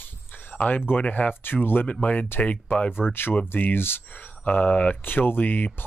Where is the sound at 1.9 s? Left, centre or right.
Left.